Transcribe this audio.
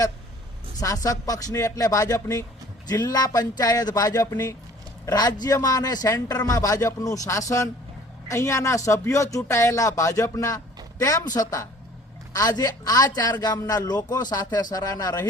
શાસક પક્ષની એટલે ભાજપની, જિલ્લા પંચાયત ભાજપની, રાજ્યમાં અને સેન્ટરમાં ભાજપનું શાસન, અહીંયાના સભ્યો ચૂંટાયેલા ભાજપના, તેમ છતાં આજે આ ચાર ગામના લોકો સાથે સરાના રહી.